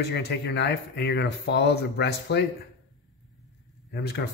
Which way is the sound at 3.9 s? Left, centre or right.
Left.